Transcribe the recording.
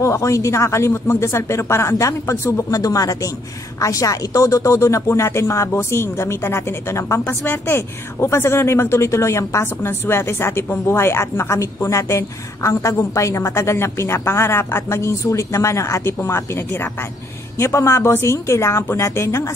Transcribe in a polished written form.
Ako hindi nakakalimot magdasal pero parang ang daming pagsubok na dumarating. Asya, itodo-todo na po natin mga bossing. Gamitan natin ito ng pampaswerte upang sa ganun ay magtuloy-tuloy ang pasok ng swerte sa ating pong buhay at makamit po natin ang tagumpay na matagal na pinapangarap at maging sulit naman ang ating pong mga pinaghirapan. Ngayon po mga bossing, kailangan po natin ng